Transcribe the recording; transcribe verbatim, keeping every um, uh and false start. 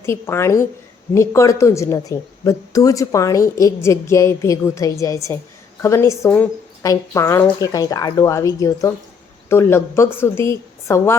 પાણી નીકળતું જ નથી, બધું જ પાણી એક જગ્યાએ ભેગું થઈ જાય છે. ખબર નહીં શું કંઈક પાણો કે કંઈક આડો આવી ગયો હતો. તો લગભગ સુધી સવા.